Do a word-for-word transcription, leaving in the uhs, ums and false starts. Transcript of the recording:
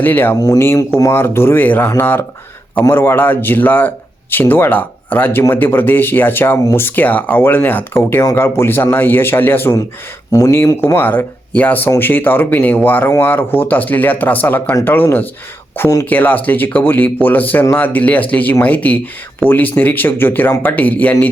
झालेल्या मुनीम कुमार धुर्वे, राहणार अमरवाडा, जिल्हा छिंदवाडा, राज्य मध्य प्रदेश याच्या मुसक्या आवळण्यात कवठेमहांकाळ पोलिसांना यश आले असून मुनीम कुमार या संशयित आरोपीने वारंवार होत असलेल्या त्रासाला कंटाळूनच खून केला असल्याची कबुली पोलिसांना दिली असल्याची माहिती पोलीस निरीक्षक ज्योतिराम पाटील यांनी.